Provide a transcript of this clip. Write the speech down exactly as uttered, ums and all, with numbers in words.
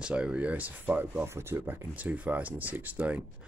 So yeah, it's a photograph I took back in two thousand sixteen.